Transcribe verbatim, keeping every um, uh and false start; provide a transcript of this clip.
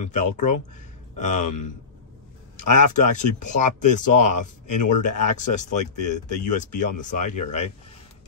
Velcro. Um, I have to actually pop this off in order to access like the, the U S B on the side here, right?